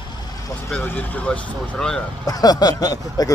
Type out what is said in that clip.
Asi 5 hodin, ty vole, ještě jsem ožralý, ne? Jako.